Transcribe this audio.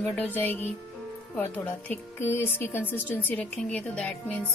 Convert हो जाएगी। और थोड़ा थिक इसकी कंसिस्टेंसी रखेंगे तो that means.